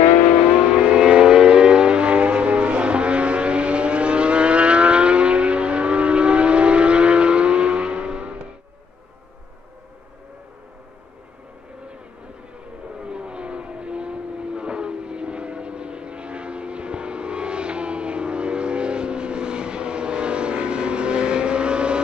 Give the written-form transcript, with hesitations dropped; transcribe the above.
(no speech)